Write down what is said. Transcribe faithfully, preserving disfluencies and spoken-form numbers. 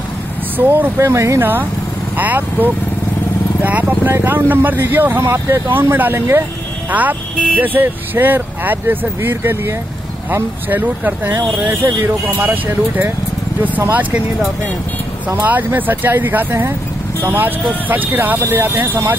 सौ रुपये महीना आपको, आप अपना अकाउंट नंबर दीजिए और हम आपके अकाउंट में डालेंगे। आप जैसे शेर, आप जैसे वीर के लिए हम सैल्यूट करते हैं और ऐसे वीरों को हमारा सैल्यूट है जो समाज के लिए लड़ते हैं, समाज में सच्चाई दिखाते हैं, समाज को सच की राह पर ले जाते हैं, समाज।